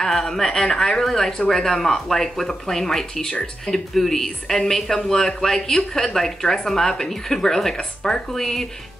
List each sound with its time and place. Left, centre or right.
0.0 s speech: centre
7.7 s speech: left
8.3 s speech: centre